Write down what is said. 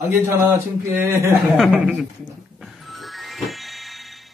안 괜찮아, 창피해.